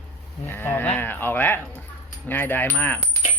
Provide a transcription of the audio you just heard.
ออกแล้ว ออกแล้ว ง่ายได้มาก